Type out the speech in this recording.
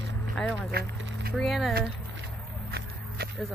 I don't want to go. Brianna.